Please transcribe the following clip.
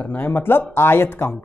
करना है, मतलब आयत काउंट।